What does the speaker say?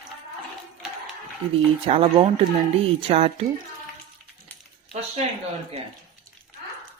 ఇది చాలా బాగుంటుందండి ఈ చాటు. ఫస్ట్.